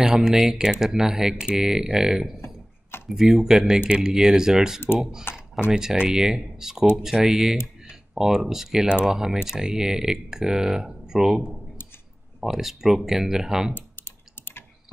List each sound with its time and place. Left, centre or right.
0.0 s speech: centre
8.8 s speech: centre
13.7 s typing: left